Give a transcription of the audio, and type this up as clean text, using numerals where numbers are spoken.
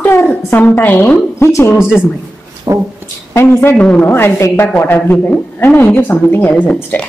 After some time, he changed his mind. Oh. And he said, no, I'll take back what I've given and I'll give something else instead.